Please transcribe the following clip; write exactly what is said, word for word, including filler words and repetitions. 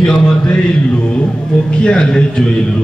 Kí ọmọdé ìlú, mo kí àlejò ìlú.